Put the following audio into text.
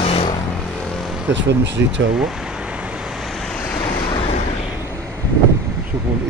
اكتشفوا المسجد تا هو. شوفوا.